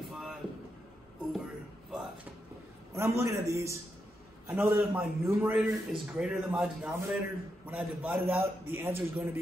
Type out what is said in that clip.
5 over 5. When I'm looking at these, I know that if my numerator is greater than my denominator, when I divide it out, the answer is going to be